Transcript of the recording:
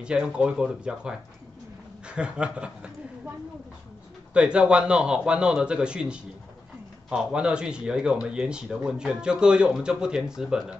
一下，用勾一勾的比较快。对，在 OneNote 哈，OneNote 的这个讯息，好，OneNote 讯息有一个我们研习的问卷，就各位我们就不填纸本了。